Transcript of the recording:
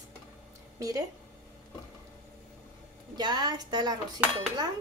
Mire, ya está el arrocito blanco.